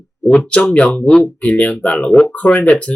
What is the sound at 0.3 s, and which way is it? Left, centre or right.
Speech, left.